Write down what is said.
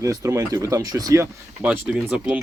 Інструментів і там щось є. Бачите, він запломбований.